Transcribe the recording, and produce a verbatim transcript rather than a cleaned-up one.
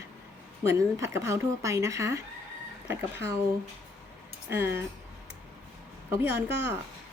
เหมือนผัดกะเพราทั่วไปนะคะ ผัดกะเพรา เอ่อ ของพี่ออนก็